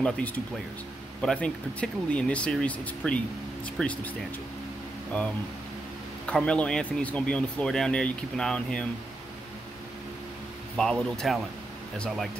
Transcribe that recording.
About these two players. But I think particularly in this series, it's pretty substantial. Carmelo Anthony's going to be on the floor down there. You keep an eye on him. Volatile talent, as I like to